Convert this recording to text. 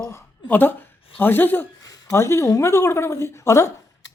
അതാ അയ്യോ അയ്യോ, ഉമ്മയൊക്കെ കൊടുക്കണം മതി. അതാ.